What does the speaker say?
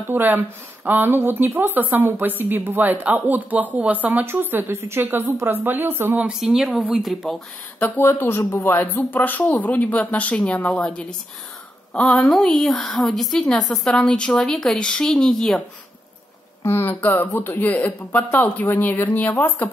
Которое, ну вот не просто само по себе бывает, а от плохого самочувствия, то есть у человека зуб разболелся, он вам все нервы вытрепал. Такое тоже бывает. Зуб прошел, и вроде бы отношения наладились. Ну и действительно со стороны человека решение, вот подталкивание, вернее, вас к